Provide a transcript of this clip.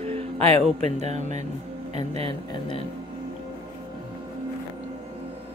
I opened them and then.